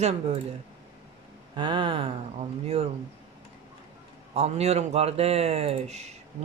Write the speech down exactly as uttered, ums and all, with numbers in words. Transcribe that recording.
Yüzden böyle. Ha, anlıyorum. Anlıyorum kardeş.